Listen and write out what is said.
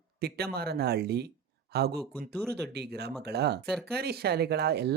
ತಿಟ್ಟಮಾರನಹಳ್ಳಿ ಹಾಗೂ ಕುಂತೂರುದೊಡ್ಡಿ ಗ್ರಾಮಗಳ ಸರ್ಕಾರಿ ಶಾಲೆಗಳ ಎಲ್ಲ.